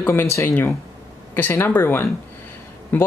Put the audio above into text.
Recommend sa inyo. Kasi number one,